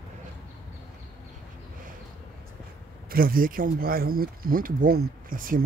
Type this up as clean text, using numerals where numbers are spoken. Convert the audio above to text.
Para ver que é um bairro muito, muito bom para se